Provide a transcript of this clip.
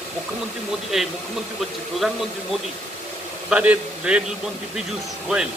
মুখ্যমন্ত্রী মোদী, এই মুখ্যমন্ত্রী বলছি, প্রধানমন্ত্রী মোদী বা রেলমন্ত্রী পীযূষ গোয়েল।